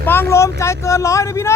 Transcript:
บางลมใจเกินร้อยนะพี่นะ